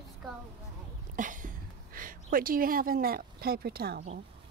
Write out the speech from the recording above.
Go away. What do you have in that paper towel?